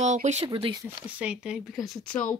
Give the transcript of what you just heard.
Well, we should release this the same day because it's so.